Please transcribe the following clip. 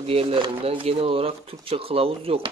Diğerlerinden genel olarak Türkçe kılavuz yok.